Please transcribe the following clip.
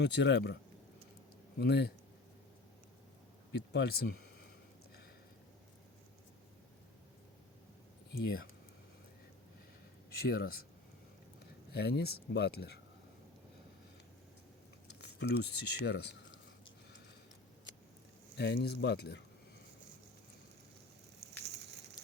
Ці ребра. Вони під пальцем є. Ще раз. Еніс Батлер. В плюсці ще раз. Еніс Батлер.